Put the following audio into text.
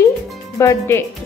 Birthday.